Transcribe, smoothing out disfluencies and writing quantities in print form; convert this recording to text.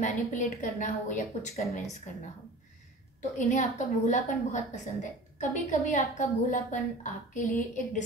Manipulate करना हो या कुछ कन्विंस करना हो। तो इन्हें आपका भोलापन बहुत पसंद है। कभी कभी आपका भोलापन आपके लिए एक